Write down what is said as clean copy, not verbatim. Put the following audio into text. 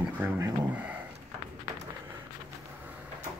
Crown Hill.